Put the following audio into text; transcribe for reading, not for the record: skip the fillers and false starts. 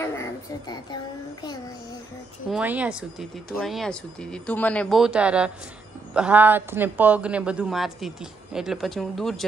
આમ સુતા હતા, હું કેમ અહીંયા? હું અહીંયા સૂતી હતી, તું અહીંયા સૂતી હતી. તું મને બહુ તારા હાથ ને પગ ને બધું મારતી હતી, એટલે પછી હું દૂર.